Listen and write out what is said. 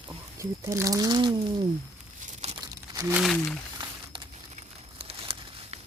ออกอยู่ถนน นี่